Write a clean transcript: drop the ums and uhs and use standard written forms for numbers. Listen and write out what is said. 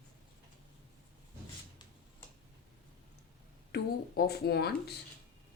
Two of Wands.